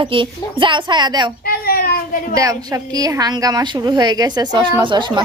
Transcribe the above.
কি যাও ছায়া দাও দাও, সব কি হাঙ্গামা শুরু হয়ে গেছে, চশমা চশমা।